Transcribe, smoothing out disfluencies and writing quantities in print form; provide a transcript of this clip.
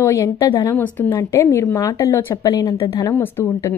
ఎంత ధనం వస్తుందంటే మీరు మాటల్లో చెప్పలేనంత ధనం వస్తూ ఉంటుంది.